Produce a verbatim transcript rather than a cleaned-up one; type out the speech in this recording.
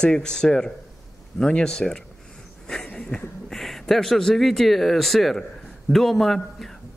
Сэр, но не сэр. Так что зовите сэр дома.